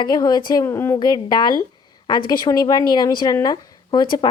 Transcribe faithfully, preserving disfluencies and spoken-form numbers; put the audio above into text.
আগে হয়েছে মুগের ডাল। আজকে শনিবার নিরামিষ রান্না হয়েছে।